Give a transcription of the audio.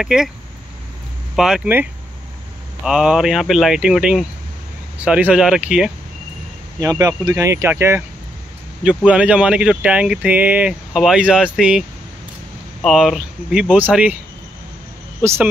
के पार्क में, और यहाँ पे लाइटिंग वाइटिंग सारी सजा रखी है। यहाँ पे आपको दिखाएंगे क्या क्या है, जो पुराने ज़माने के जो टैंक थे, हवाई जहाज़ थी और भी बहुत सारी उस समय।